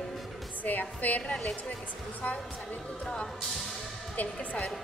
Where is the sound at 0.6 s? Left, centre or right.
Left.